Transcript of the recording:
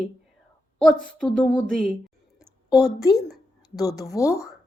Оцту до води 1 до 2.